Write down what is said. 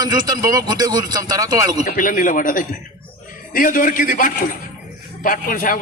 చూస్తాను బొమ్మ గుద్దే గుద్దుతాం, తర్వాత వాళ్ళు గుద్దే పిల్ల నిలబడ్డది. ఇక దొరికింది, పట్టుకుని.